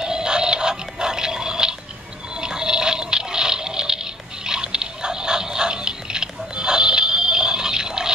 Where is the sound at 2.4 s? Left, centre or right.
Centre.